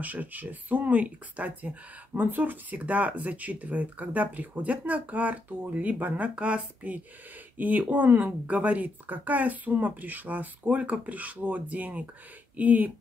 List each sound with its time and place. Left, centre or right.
0.0 s speech: right